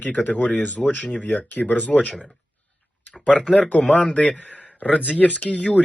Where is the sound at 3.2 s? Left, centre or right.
Left.